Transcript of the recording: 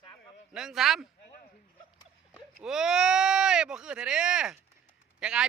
1-3 โอ้ย บ่คือแท้เด้ อยากอาย